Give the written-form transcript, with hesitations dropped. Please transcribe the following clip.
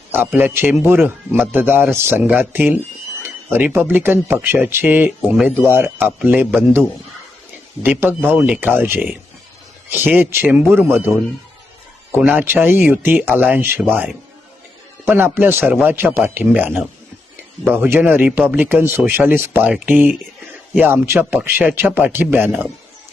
आपल्या चेंबूर मतदारसंघातील रिपब्लिकन पक्षाचे उमेदवार आपले बंधू दीपक भाऊ निकाळजे हे चेंबूरमधून कुणाच्याही युती अलायन्सशिवाय, पण आपल्या सर्वांच्या पाठिंब्यानं, बहुजन Republican socialist party या आमच्या पक्षाच्या पाठिंब्यानं.